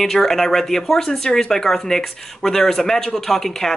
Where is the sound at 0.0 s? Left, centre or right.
Centre.